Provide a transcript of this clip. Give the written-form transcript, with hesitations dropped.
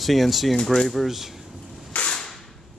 CNC engravers.